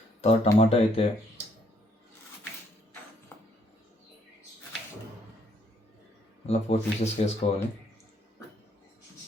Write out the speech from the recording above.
తర్వాత టమాటా అయితే అలా 4 పీసెస్ వేసుకోవాలి.